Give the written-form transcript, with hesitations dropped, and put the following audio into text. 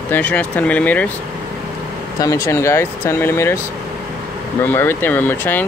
Tensioners 10 millimeters. Timing chain guides 10 millimeters. Remove everything, remove chain.